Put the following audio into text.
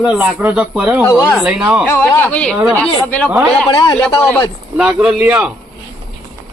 પેલો લાકડો ચોક પડ્યો ને, લઈને આવો. એ વાત ઠાકોરજી, પેલો પેલા પડ્યા, લેતા આવો બાજ. લાકડો લઈ આવો.